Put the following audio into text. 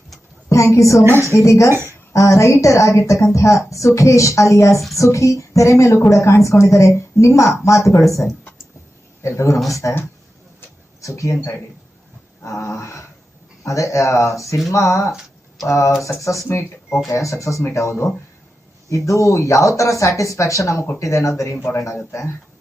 Thank you so much. ಇದೀಗ writer ಆಗಿರ್ತಕ್ಕಂತಹ Sukhesh alias ಸುಖಿ ತೆರೆ ಮೇಲೂ ಕೂಡ ಕಾಣಿಸ್ಕೊಂಡಿದ್ದಾರೆ. ನಿಮ್ಮ ಮಾತುಗಳು ಸರ್. ಎಲ್ರಿಗೂ ನಮಸ್ತೆ. ಸುಖಿ ಅಂತ ಹೇಳಿ. ಅದೇ cinema success meet, okay, success meet ಹೌದು. ಇದು ಯಾವ ತರ ಸ್ಯಾಟಿಸ್ಫ್ಯಾಕ್ಷನ್ ನಮಗೆ ಕೊಟ್ಟಿದೆ ಅನ್ನೋದು ವೆರಿ ಇಂಪಾರ್ಟೆಂಟ್ ಆಗುತ್ತೆ.